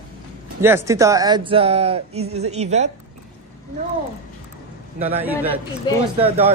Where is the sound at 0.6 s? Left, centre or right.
Centre.